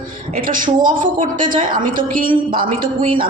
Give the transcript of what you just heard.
এটা শো অফও করতে চায়, আমি তো কিং বা আমি তো কুইন।